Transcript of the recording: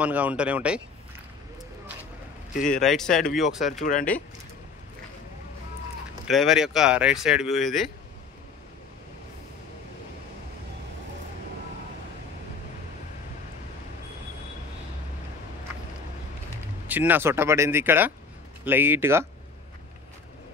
కామన్గా ఉంటూనే ఉంటాయి. ఇది right side view ఒకసారి చూడండి. డ్రైవర్ యొక్క right side view ఇది. చిన్న సొట్టబడింది ఇక్కడ లైట్గా.